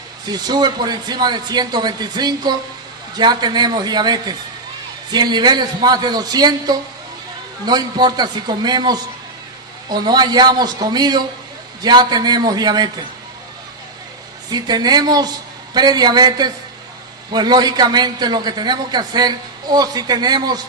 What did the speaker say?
Si sube por encima de 125, ya tenemos diabetes. Si el nivel es más de 200, no importa si comemos o no hayamos comido, ya tenemos diabetes. Si tenemos prediabetes, pues lógicamente lo que tenemos que hacer, o si tenemos